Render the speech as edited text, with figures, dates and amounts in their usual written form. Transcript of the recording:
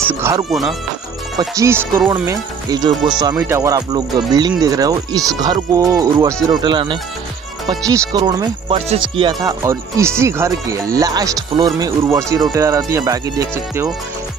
इस घर को ना 25 करोड़ में, ये जो गोस्वामी टावर आप लोग बिल्डिंग देख रहे हो, इस घर को उर्वशी रौतेला ने 25 करोड़ में परचेज किया था। और इसी घर के लास्ट फ्लोर में उर्वशी रौतेला रहती है। बाकी देख सकते हो।